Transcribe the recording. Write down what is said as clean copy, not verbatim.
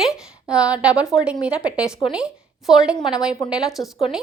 Double folding మీద పెట్టేసుకొని folding మన వైపు ఉండేలా చూసుకొని.